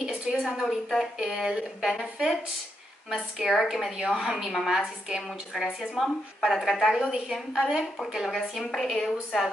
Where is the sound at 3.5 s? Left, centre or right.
Centre.